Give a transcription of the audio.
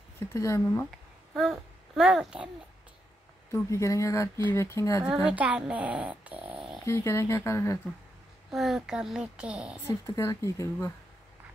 کتھے جائے مما؟ مما کم۔ توں کی کریں گا گھر؟ کی ویکھیں گا اج گھر؟ کی کریں گا گھر فیر توں؟ مما کم تے۔ صفت کر، کی کرو گا؟